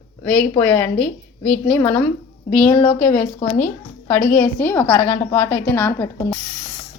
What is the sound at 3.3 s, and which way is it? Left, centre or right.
Speech, centre.